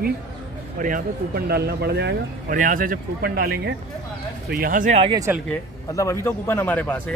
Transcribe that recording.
और यहाँ पे कूपन डालना पड़ जाएगा। और यहाँ से जब कूपन डालेंगे तो यहाँ से आगे चल के, मतलब अभी तो कूपन हमारे पास है।